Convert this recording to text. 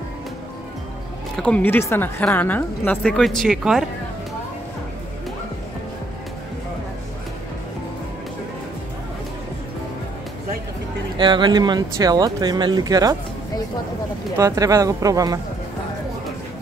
Како мириса на храна, на секој чекор. Еве го лимончело, тој им е ликерот. Тоа треба да го пробаме.